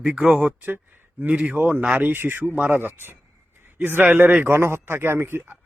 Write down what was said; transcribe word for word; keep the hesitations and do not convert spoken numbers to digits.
বিগ্রহ হচ্ছে, নিরীহ নারী শিশু মারা যাচ্ছে। ইসরায়েলের এই গণহত্যাকে আমি কি